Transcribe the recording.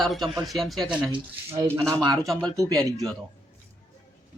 તારું ચંપલ સેમ છે કે નહીં? અને આ મારું ચંપલ તું પહેરી ગયો હતો.